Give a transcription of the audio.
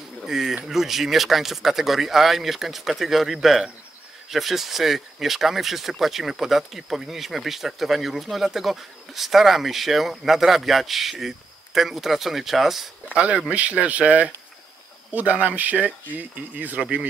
Ludzi, mieszkańców kategorii A i mieszkańców kategorii B. Że wszyscy mieszkamy, wszyscy płacimy podatki, powinniśmy być traktowani równo, dlatego staramy się nadrabiać ten utracony czas, ale myślę, że uda nam się i zrobimy.